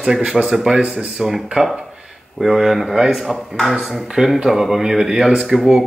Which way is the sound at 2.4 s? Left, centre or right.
Centre.